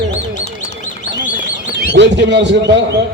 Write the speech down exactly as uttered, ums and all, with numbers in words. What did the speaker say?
ವೇದಿಕೆ ಮೇಲೆ.